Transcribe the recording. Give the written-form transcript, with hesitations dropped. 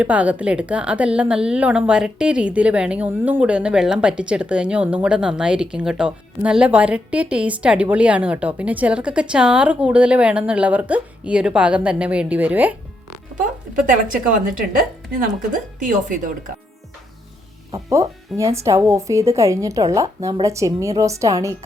പാകത്തിലെടുക്കുക. അതെല്ലാം നല്ലോണം വരട്ടിയ രീതിയിൽ വേണമെങ്കിൽ ഒന്നും കൂടെ ഒന്ന് വെള്ളം പറ്റിച്ചെടുത്ത് കഴിഞ്ഞാൽ ഒന്നും കൂടെ നന്നായിരിക്കും കേട്ടോ. നല്ല വരട്ടിയ ടേസ്റ്റ് അടിപൊളിയാണ് കേട്ടോ. പിന്നെ ചിലർക്കൊക്കെ ചാറ് കൂടുതൽ വേണമെന്നുള്ളവർക്ക് ഈ ഒരു പാകം തന്നെ വേണ്ടി വരുവേ. അപ്പോൾ ഇപ്പോൾ തിളച്ചൊക്കെ വന്നിട്ടുണ്ട്. ഇനി നമുക്കിത് തീ ഓഫ് ചെയ്ത് കൊടുക്കാം. അപ്പോൾ ഞാൻ സ്റ്റൗ ഓഫ് ചെയ്ത് കഴിഞ്ഞിട്ടുള്ള നമ്മുടെ ചെമ്മീൻ റോസ്റ്റാണ് ഈ